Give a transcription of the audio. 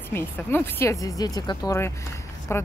Месяцев. Ну, все здесь дети, которые